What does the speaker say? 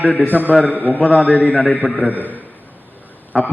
December 9ஆம் தேதி நடைபெற்றது.